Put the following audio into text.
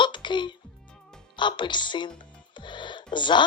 Солодкий апельсин.